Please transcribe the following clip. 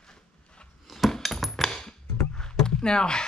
Now,